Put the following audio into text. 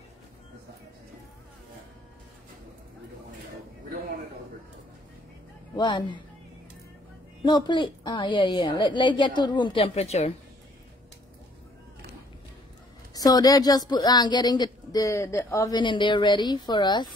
We don't want it overcooked. One. No, please. Ah, yeah. Let get to room temperature. So they're just getting the oven in there ready for us.